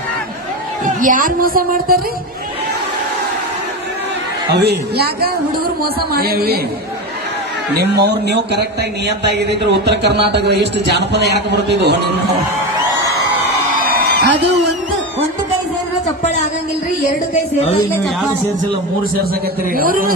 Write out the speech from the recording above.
ಯಾರ್ ಮೋಸ ಮಾಡ್ತಾರ್ರಿ? ಅವಿ. ಯಾಕ ಹುಡುಗರು ಮೋಸ ಮಾಡ? ಏ ಅವಿ, ನಿಮ್ಮವ್ರು ನೀವು ಕರೆಕ್ಟ್ ಆಗಿ ನಿಯತ್ತಾಗಿದ್ದಿದ್ರೆ ಉತ್ತರ ಕರ್ನಾಟಕದ ಎಷ್ಟು ಜಾನಪದ ಯಾಕೆ ಬರ್ತಿದ್ವು ನಿಮ್ಮ? ಅದು ಒಂದು ಕೈ ಸೇರಿದ್ರೆ ಚಪ್ಪಾಳೆ ಆಗಂಗಿಲ್ರಿ, ಎರಡು ಕೈ ಸೇರಿದ್ರೆ ಅವಿ, ನೀವು ಯಾರು ಚಪ್ಪಾಳೆ. ಸೇರ್ಸಿಲ್ಲ, ಮೂರು ಸೇರ್ಸಕತ್ತೀರಿ. ಮೂರು.